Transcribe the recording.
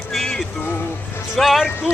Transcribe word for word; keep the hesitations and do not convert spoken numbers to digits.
Піду в жарку.